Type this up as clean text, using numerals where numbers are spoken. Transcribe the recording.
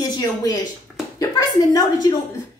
Is your wish. Your person to know that you don't.